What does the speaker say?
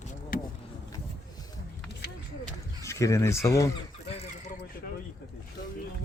Шкіряний салон.